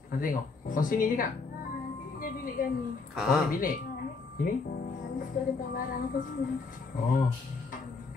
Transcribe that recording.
Ha, tengok. Oh, sini je, kak. Ha, sini je bilik kami. Oh, ni bilik. Ha, ni. Ini? Ha, ni situ ada barang apa semua. Oh.